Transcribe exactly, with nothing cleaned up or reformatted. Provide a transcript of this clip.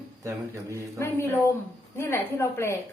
แต่มันจะมี ไม่มีลม นี่แหละที่เราแปลก